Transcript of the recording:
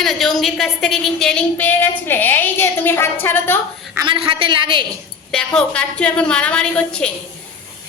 জঙ্গির কাছ থেকে কি ট্রেনিং পেয়ে গেছিলে? এই যে তুমি হাত ছাড়ো তো, আমার হাতে লাগে। দেখো কাচ্চু এখন মারামারি করছে।